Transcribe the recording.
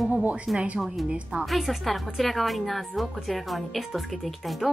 ぼほぼしない商品でした。はい、そしたらこちら側に NARS を、こちら側に S とつけていきたいと。